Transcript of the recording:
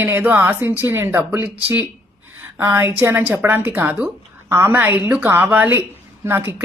నేనేదో ఆశించి నేను డబ్బులు ఇచ్చానని చెప్పడానికి కాదు. ఆమె ఆ ఇల్లు కావాలి నాకు.